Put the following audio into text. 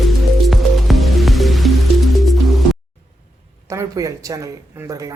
தமிழ் புயல் சேனல் நண்பர்கள்.